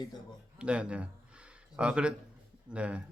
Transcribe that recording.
있다고. 네네. 아, 그래. 네.